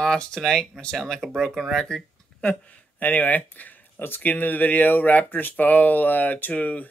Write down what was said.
Lost tonight. I sound like a broken record. Anyway, let's get into the video. Raptors fall to